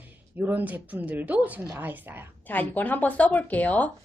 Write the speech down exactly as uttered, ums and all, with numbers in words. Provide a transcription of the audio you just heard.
이런 제품들도 지금 나와 있어요. 자, 이건 한번 써볼게요.